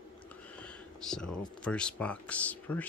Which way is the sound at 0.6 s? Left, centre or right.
Centre.